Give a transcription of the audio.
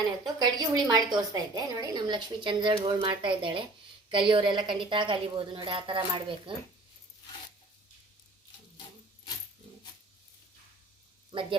ನಾನಿವತ್ತು ಕಡ್ಗೆ ಹುಳಿ ಮಾಡಿ ತೋರಿಸ್ತಾ ಇದ್ದೆ. ನೋಡಿ, ನಮ್ಮ ಲಕ್ಷ್ಮೀ ಚಂದ್ರಳು ಹೋಳು ಮಾಡ್ತಾ ಇದ್ದಾಳೆ. ಕಲಿಯೋರೆಲ್ಲ ಖಂಡಿತ ಕಲಿಬೋದು. ನೋಡಿ, ಆ ಥರ ಮಾಡಬೇಕು. ಮಧ್ಯ.